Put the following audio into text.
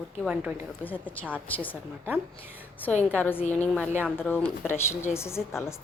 ఊరికి 120 రూపీస్ అయితే ఛార్జ్ చేశారనమాట. సో ఇంకా ఆ రోజు ఈవినింగ్ మళ్ళీ అందరూ బ్రష్లు చేసేసి తల.